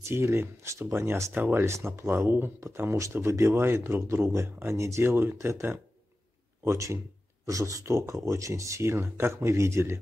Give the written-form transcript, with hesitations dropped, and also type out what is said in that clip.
Чтобы они оставались на плаву, потому что, выбивая друг друга, они делают это очень жестоко, очень сильно, как мы видели.